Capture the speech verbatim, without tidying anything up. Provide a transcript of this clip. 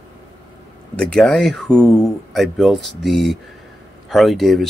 The guy who I built the Harley Davidson